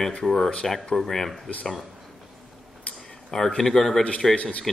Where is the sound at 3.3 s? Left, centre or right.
Centre.